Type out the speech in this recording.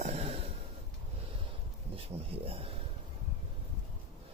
This one here.